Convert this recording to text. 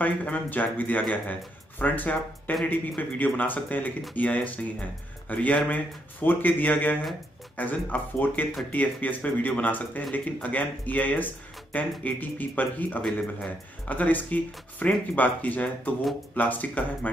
mm Jack भी दिया गया है। फ्रंट से आप 1080p पे वीडियो बना सकते हैं, लेकिन EIS नहीं है। रियर में 4K दिया गया है, एज इन आप 4K 30 FPS पे वीडियो बना सकते हैं, लेकिन again EIS 1080p पर ही अवेलेबल है। अगर इसकी फ्रेम की बात की जाए तो वो प्लास्टिक का है।